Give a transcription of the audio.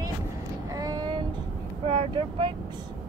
And for our dirt bikes.